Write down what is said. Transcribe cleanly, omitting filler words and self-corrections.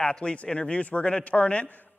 Athletes interviews. We're going to turn it